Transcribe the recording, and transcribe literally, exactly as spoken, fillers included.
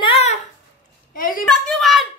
Na! Eh, Pokemon!